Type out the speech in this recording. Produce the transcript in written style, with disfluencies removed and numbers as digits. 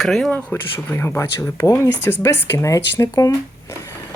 Крила, хочу, щоб ви його бачили повністю, з безкінечником.